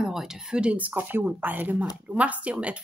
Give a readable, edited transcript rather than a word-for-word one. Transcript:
Heute für den Skorpion allgemein. Du machst dir um etwas